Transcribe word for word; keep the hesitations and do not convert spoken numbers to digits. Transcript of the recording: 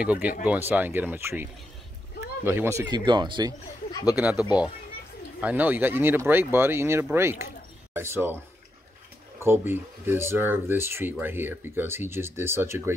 Go get go inside and get him a treat. Look, he wants to keep going. See? Looking at the ball. I know you got you need a break, buddy. You need a break. All right, so Kobe deserved this treat right here because he just did such a great